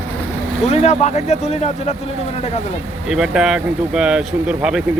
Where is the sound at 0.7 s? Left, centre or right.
Left.